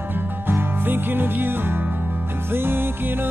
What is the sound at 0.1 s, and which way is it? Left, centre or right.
Music, right.